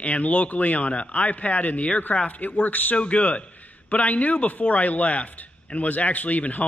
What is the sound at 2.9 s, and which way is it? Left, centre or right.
Speech, left.